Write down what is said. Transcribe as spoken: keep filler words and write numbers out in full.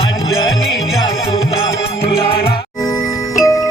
अंजनीच्या सुता तुला.